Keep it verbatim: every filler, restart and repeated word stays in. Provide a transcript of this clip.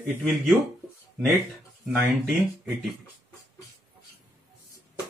It will give net nineteen A T P.